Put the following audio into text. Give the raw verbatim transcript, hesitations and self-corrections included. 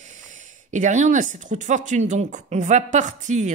Et derrière, on a cette roue de fortune. Donc, on va partir.